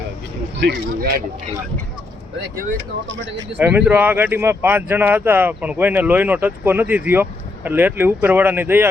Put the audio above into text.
હવે મિત્રો, આ ગાડીમાં 5 જણા હતા, પણ કોઈને લોહીનો ટચકો નથી થયો, એટલે એટલી ઉપરવાળાની દયા.